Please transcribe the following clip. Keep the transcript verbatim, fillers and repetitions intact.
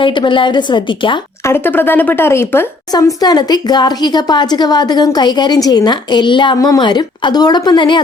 ആയിട്ടും എല്ലാവരും ശ്രദ്ധിക്കുക. അടുത്ത പ്രധാനപ്പെട്ട അറിയിപ്പ്, സംസ്ഥാനത്തെ ഗാർഹിക പാചകവാതകം കൈകാര്യം ചെയ്യുന്ന എല്ലാ അമ്മമാരും അതോടൊപ്പം തന്നെ.